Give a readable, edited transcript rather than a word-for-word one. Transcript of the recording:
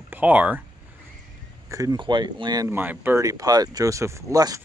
Par. Couldn't quite land my birdie putt. Joseph less